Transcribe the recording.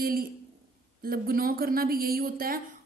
लिए मतलब ग्नो करना भी यही होता है।